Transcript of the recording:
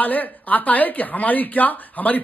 आता है कि हमारी क्या, हमारी।